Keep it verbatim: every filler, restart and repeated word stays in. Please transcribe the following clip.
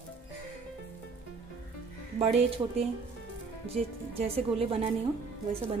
बड़े छोटे जैसे गोले बनाने हो वैसे बना।